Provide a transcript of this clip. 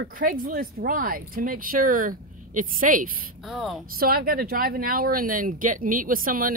Craigslist ride to make sure it's safe. Oh. So I've got to drive an hour and then meet with someone.